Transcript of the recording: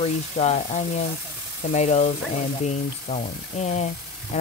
Freeze-dried onions, tomatoes, and beans going in. And